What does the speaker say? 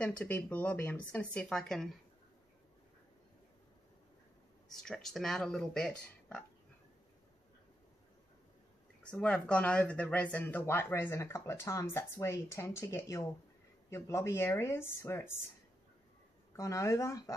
Them to be blobby. I'm just going to see if I can stretch them out a little bit. But so where I've gone over the resin, the white resin, a couple of times, that's where you tend to get your blobby areas where it's gone over. But